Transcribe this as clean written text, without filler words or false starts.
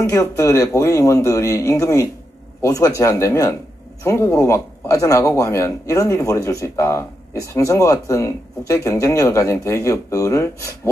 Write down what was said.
기업들의 고위 임원들이 임금이 보수가 제한되면 중국으로 막 빠져나가고 하면 이런 일이 벌어질 수 있다. 이 삼성과 같은 국제 경쟁력을 가진 대기업들을.